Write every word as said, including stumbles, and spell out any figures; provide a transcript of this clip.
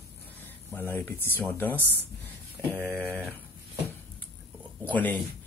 M al nan repetisyon dans. Ou konnen.